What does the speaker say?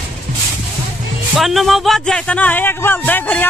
कन्नू में बच जाए ना एक बार दे फिर।